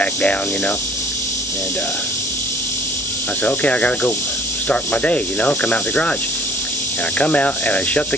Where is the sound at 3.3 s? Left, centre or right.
Left.